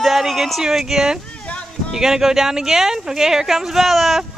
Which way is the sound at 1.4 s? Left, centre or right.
Left.